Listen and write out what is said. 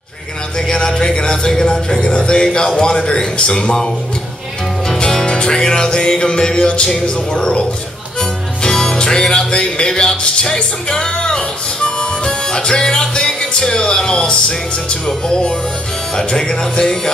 Drink and I think and I drink and I think and I drink and I think I want to drink some more. I drink and I think maybe I'll change the world. I drink and I think maybe I'll just chase some girls. I drink and I think until it all sinks into a bore. I drink and I think.